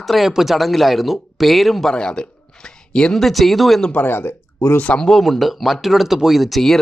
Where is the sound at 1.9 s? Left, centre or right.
Centre.